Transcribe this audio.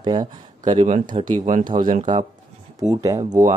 पे करीबन 31,000 का पुट है वो।